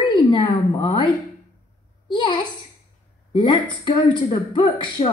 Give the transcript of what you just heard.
Now, Mai. Yes. Let's go to the bookshop.